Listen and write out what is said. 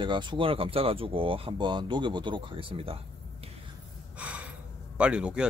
제가 수건을 감싸 가지고 한번 녹여 보도록 하겠습니다. 빨리 녹여야.